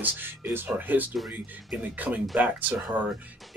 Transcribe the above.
Is her history and it coming back to her.